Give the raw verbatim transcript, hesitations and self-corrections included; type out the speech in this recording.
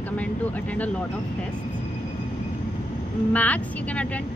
Recommend to attend a lot of tests. Max you can attend.